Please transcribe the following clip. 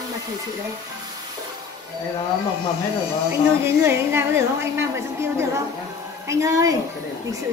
Mặt thời sự đây. Đây nó mập mập hết rồi. Anh lôi cái người anh ra có được không? Anh mang vào trong kia có được không? Anh ơi, lịch sự.